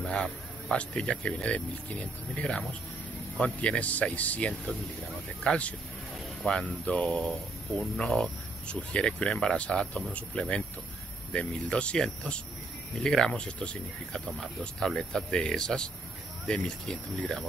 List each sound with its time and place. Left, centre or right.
0.0 s speech: centre
8.0 s speech: centre